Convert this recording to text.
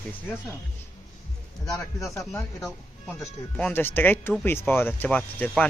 ঠিক আছে, আর এক পিস আছে আপনার, এটাও 50 টাকা। 50 টাকায় 2 পিস পাওয়া যাচ্ছে বাচ্চাদের।